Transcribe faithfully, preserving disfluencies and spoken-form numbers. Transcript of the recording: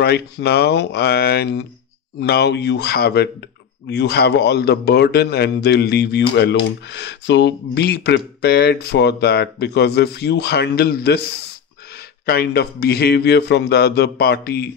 Right now, and now you have it. You have all the burden and they leave you alone. So be prepared for that, because if you handle this kind of behavior from the other party.